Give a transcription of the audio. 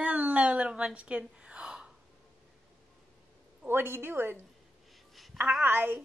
Hello, little munchkin. What are you doing? Hi.